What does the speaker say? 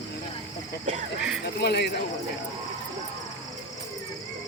Cuma lagi tahu.